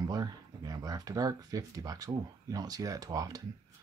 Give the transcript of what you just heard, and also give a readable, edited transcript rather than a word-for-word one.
The Gambler After Dark, 50 bucks. Oh, you don't see that too often.